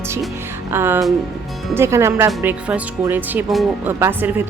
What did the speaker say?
যেখানে আমরা ব্রেকফাস্ট করেছি এবং বাসের ভেতর।